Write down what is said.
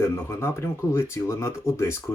Південного напрямку летіла над Одеською.